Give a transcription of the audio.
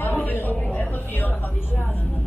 איפה תהיי עוד 50 שנה?